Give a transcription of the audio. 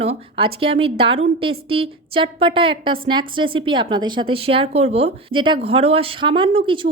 আজকে আমি দারুণ টেস্টি চটপটা একটা স্ন্যাক্স রেসিপি আপনাদের সাথে শেয়ার করব, যেটা ঘরোয়া সামান্য কিছু।